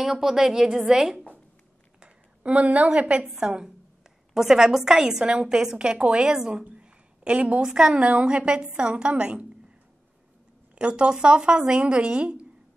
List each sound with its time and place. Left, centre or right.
0.0 s a woman's voice: centre
2.0 s a woman's voice: right
10.7 s speech: right